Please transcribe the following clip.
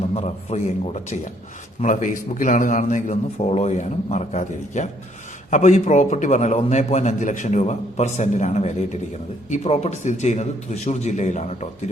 ഒന്ന് റെഫർ ചെയ്യുകയും കൂടെ ചെയ്യാം. നമ്മളെ ഫേസ്ബുക്കിലാണ് കാണുന്നതെങ്കിൽ ഒന്ന് ഫോളോ ചെയ്യാനും മറക്കാതിരിക്കുക. അപ്പോൾ ഈ പ്രോപ്പർട്ടി പറഞ്ഞാൽ 1.5 ലക്ഷം രൂപ പെർ സെന്റിനാണ് വിലയിട്ടിരിക്കുന്നത്. ഈ പ്രോപ്പർട്ടി സ്ഥിതി ചെയ്യുന്നത് തൃശ്ശൂർ ജില്ലയിലാണ് കേട്ടോ.